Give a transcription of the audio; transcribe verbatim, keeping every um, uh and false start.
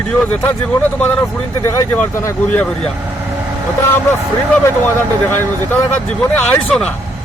Video যেটা জীবনে তোমাদের ফুরিনতে দেখাইতে পারত না ঘুরিয়া ঘুরিয়া, ওটা আমরা ফ্রি ভাবে তোমাদের দেখাইব, যেটা দেখা জীবনে আইসো না।